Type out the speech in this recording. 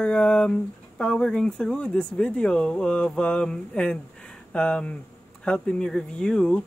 Powering through this video of and helping me review.